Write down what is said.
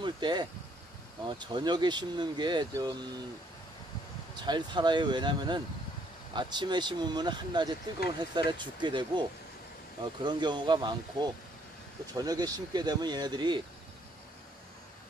심을 때 저녁에 심는 게 좀 잘 살아요. 왜냐면은 아침에 심으면 한낮에 뜨거운 햇살에 죽게 되고 그런 경우가 많고, 또 저녁에 심게 되면 얘네들이.